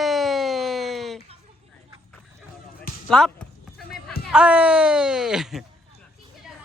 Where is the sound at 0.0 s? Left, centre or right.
Centre.